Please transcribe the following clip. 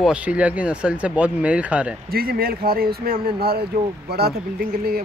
Australia की नस्ल से बहुत मेल खा रहे हैं। जी जी, मेल खा रहे हैं। उसमें हमने जो बड़ा था बिल्डिंग के लिए।